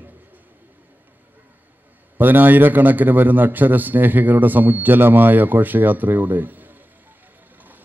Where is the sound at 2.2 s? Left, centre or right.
Right.